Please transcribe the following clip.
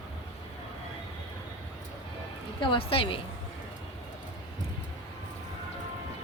ఇంకా వస్తాయి.